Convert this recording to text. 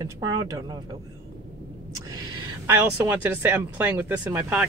Tomorrow, don't know if I will. I also wanted to say I'm playing with this in my pocket.